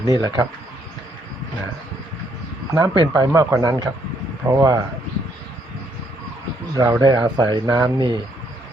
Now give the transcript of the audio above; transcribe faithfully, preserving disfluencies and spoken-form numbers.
นี่แหละครับ นะ น้ำเป็นไปมากกว่านั้นครับ เพราะว่า เราได้อาศัยน้ำนี่